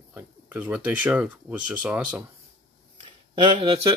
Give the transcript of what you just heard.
Because what they showed was just awesome. All right, that's it.